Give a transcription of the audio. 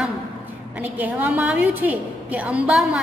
અને કહેવામાં આવ્યું છે કે અંબા.